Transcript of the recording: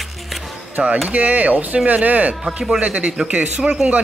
자, 이게 없으면은 바퀴벌레들이 이렇게 숨을 공간이